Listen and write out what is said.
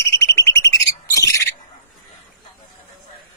(no speech)